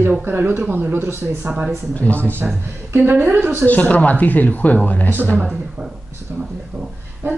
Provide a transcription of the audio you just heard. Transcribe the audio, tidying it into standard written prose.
Ir a buscar al otro cuando el otro se desaparece, entre comillas. Que en realidad el otro se Es otro matiz del juego era Es otro matiz del juego, es otro matiz del juego.